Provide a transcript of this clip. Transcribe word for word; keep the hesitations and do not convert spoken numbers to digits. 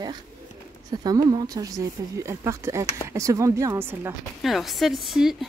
Ça fait un moment, tiens, je vous avais pas vu. Elles partent, elles, elles se vendent bien, hein, celle-là. Alors, celle-ci,